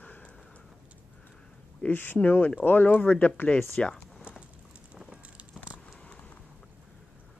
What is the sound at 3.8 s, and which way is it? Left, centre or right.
Speech, centre.